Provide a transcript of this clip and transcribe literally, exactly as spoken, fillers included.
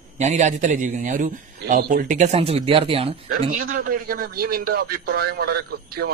ഞാൻ ഈ രാജ്യത്തല്ലേ ജീവിക്കുന്നത്. ഞാൻ ഒരു പൊളിറ്റിക്കൽ സയൻസ് വിദ്യാർത്ഥിയാണ്. നീ എന്തിനാ പേടിക്കണേ? നീ നിന്റെ അഭിപ്രായം വളരെ കൃത്യമായി.